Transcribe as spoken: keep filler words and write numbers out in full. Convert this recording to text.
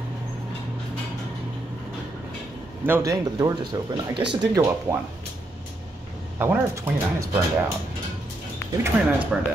No ding, but the door just opened. I guess it did go up one. I wonder if twenty-nine is burned out. Maybe twenty-nine is burned out.